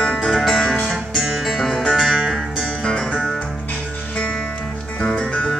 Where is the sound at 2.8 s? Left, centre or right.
Centre.